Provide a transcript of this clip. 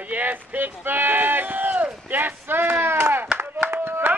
Yes, Pittsburgh! Yes, sir!